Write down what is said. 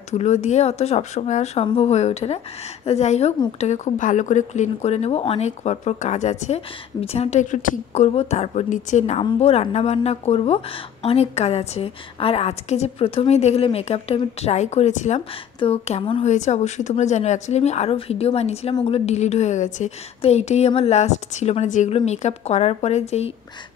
তুলো দিয়ে অত সবসময় আর সম্ভব হয়ে ওঠে না। তো যাই হোক, মুখটাকে খুব ভালো করে ক্লিন করে নেব। অনেক পরপর কাজ আছে, বিছানাটা একটু ঠিক করব, তারপর নিচে নামবো, রান্না বান্না করব, অনেক কাজ আছে। আর আজকে যে প্রথমেই দেখলে মেকআপটা আমি ট্রাই করেছিলাম, তো কেমন হয়েছে অবশ্যই তোমরা জানো। অ্যাকচুয়ালি আমি আরও ভিডিও বানিয়েছিলাম, ওগুলো ডিলিট হয়ে গেছে। তো এইটাই আমার লাস্ট ছিল, মানে যেগুলো মেকআপ করার পরে যেই